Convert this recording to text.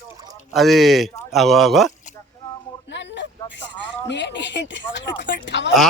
అది అగో అగో. నన్ను నేనేంటి అనుకుంటావా?